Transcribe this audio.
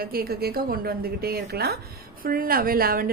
கேட்க கேட்க கொண்டு வந்துக்கிட்டே இருக்கலாம். ஃபுல்லாகவே லாவெண்டர்.